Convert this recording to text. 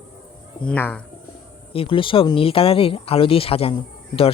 না। এগুলো সব নীল কালারের আলো দিয়ে সাজানো।